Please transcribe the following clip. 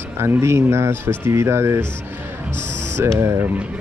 Andinas, festividades.